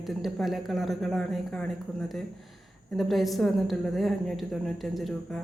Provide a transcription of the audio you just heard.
ഇതിന്റെ പല കളറുകളാണ് ഈ കാണിക്കുന്നത്. ഇതിന്റെ പ്രൈസ് വന്നിട്ടുള്ളത് 595 രൂപ.